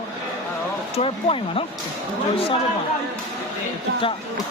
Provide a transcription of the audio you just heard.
12 point ပါနော်။ကျွန်တော်စားပါတတ။